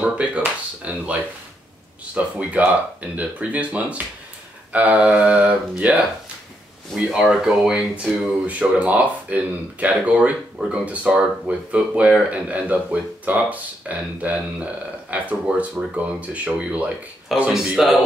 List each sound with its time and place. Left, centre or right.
0.0 s speech: centre
2.1 s speech: centre
7.1 s speech: centre
17.5 s a man's voice: centre